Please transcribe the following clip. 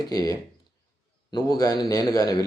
నువ్వు కానీ నేను కానీ.